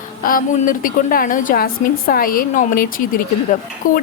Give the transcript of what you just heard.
മുൻനിർത്തിക്കൊണ്ടാണ് Jasmine സായിയെ nominate ചെയ്തിരിക്കുന്നത്.